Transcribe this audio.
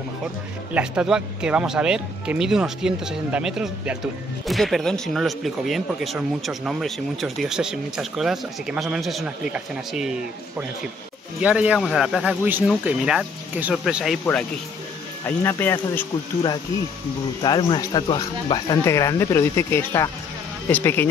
Mejor la estatua que vamos a ver, que mide unos 160 metros de altura. Pido perdón si no lo explico bien, porque son muchos nombres y muchos dioses y muchas cosas, así que más o menos es una explicación así por encima. Y ahora llegamos a la plaza Wisnu, que mirad qué sorpresa hay por aquí. Hay una pedazo de escultura aquí, brutal, una estatua bastante grande, pero dice que esta es pequeña.